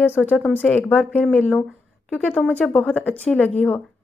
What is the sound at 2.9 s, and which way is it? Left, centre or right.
Speech, left.